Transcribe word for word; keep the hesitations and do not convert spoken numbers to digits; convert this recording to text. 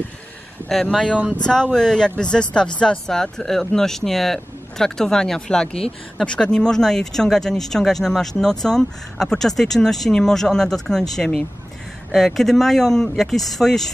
E, Mają cały jakby zestaw zasad e, odnośnie traktowania flagi. Na przykład nie można jej wciągać ani ściągać na maszt nocą, a podczas tej czynności nie może ona dotknąć ziemi. E, Kiedy mają jakieś swoje.